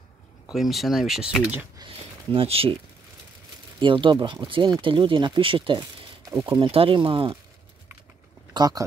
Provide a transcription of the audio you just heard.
Koji mi se najviše sviđa. Znači, jel dobro? Ocijenite, ljudi, napišite u komentarima kakav.